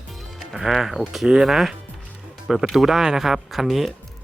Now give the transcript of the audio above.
โอเคนะ เปิดประตูได้นะครับ คันนี้